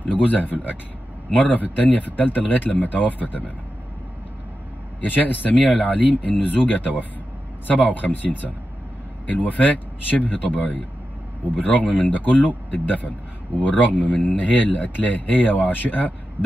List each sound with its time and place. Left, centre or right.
0.0 s speech: left
5.0 s speech: left
7.6 s speech: left
16.4 s a sound: right